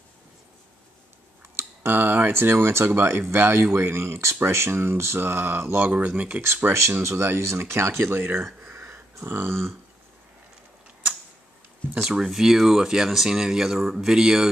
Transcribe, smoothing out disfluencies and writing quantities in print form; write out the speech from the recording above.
Alright, today we're going to talk about evaluating expressions, logarithmic expressions without using a calculator. As a review, if you haven't seen any of the other videos,